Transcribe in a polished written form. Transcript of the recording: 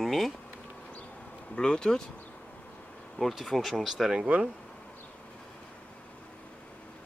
Me, Bluetooth, multifunction steering wheel.